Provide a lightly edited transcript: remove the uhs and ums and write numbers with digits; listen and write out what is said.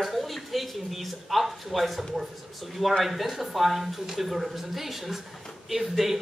Only taking these up to isomorphism. So you are identifying two quiver representations if they